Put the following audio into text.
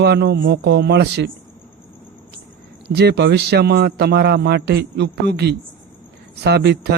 મોકો મળશે, જે ભવિષ્યમાં તમારા માટે ઉપયોગી સાબિત થશે.